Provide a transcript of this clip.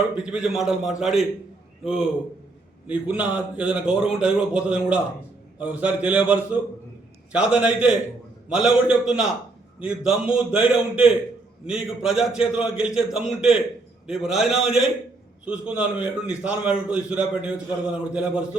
పిచ్చి పిచ్చి మాటలు మాట్లాడి నువ్వు నీకున్న ఏదైనా గౌరవం ఉంటే అది కూడా పోతుందని కూడా మరొకసారి తెలియపరుస్తూ, చేతనైతే మళ్ళీ కూడా చెప్తున్నా, నీ దమ్ము ధైర్యం ఉంటే, నీకు ప్రజాక్షేత్రంలో గెలిచే దమ్ము ఉంటే రేపు రాజీనామా చేయి, చూసుకుందాం. నువ్వు నీ స్థానం ఏడుంటుంది సూర్యాపేట నియోజకవర్గంలో కూడా తెలియపరుస్తూ.